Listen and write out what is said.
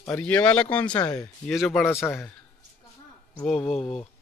और ये वाला कौन सा है? ये जो बड़ा सा है। वो।